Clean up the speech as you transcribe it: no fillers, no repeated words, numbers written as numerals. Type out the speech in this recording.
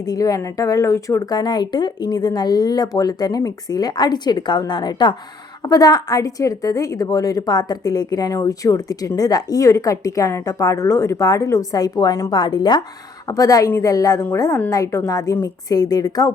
രീതിയിൽ വേണം കേട്ടോ വെള്ളം ഒഴിച്ചു കൊടുക്കാനായിട്ട്. ഇനി ഇത് നല്ല പോലെ തന്നെ മിക്സിയിൽ അടിച്ചെടുക്കാവുന്നതാണ് കേട്ടോ. അപ്പോൾ ഇതാ അടിച്ചെടുത്തത് ഇതുപോലെ ഒരു പാത്രത്തിലേക്ക് ഞാൻ ഒഴിച്ചു കൊടുത്തിട്ടുണ്ട്. ഇതാ ഈ ഒരു കട്ടിക്കാണ് കേട്ടോ പാടുള്ളൂ, ഒരുപാട് ലൂസായി പോകാനും പാടില്ല. അപ്പോൾ അതാ ഇനി ഇതെല്ലാതും കൂടെ നന്നായിട്ടൊന്ന് ആദ്യം മിക്സ് ചെയ്തെടുക്കുക.